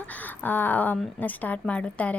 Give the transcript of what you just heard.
Start ಮಾಡುತ್ತಾರೆ.